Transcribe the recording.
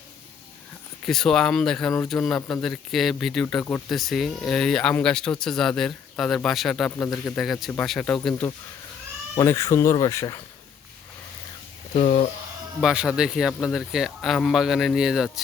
কিছু আম দেখানোর জন্য আপনাদেরকে ভিডিওটা করতেছি। এই আম গাছটা হচ্ছে যাদের, তাদের বাসাটা আপনাদেরকে দেখাচ্ছি। বাসাটাও কিন্তু অনেক সুন্দর বাসা। তো বাসা দেখি আপনাদেরকে আম বাগানে নিয়ে যাচ্ছি।